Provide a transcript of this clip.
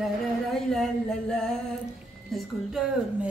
La la la la la.